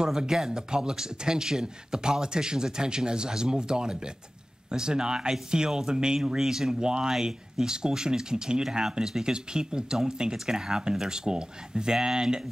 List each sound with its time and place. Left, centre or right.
0.0 s a man's voice: centre